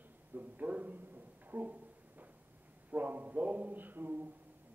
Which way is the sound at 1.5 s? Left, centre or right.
Right.